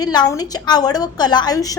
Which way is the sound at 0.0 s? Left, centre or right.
Centre.